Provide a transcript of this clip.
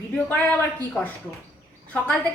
Video করার আবার কি কষ্ট, সকাল থেকে।